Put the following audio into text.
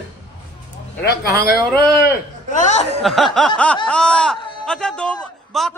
अरे कहाँ गए और? अच्छा दो बात।